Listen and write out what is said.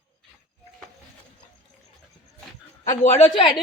આ ગોડો છે.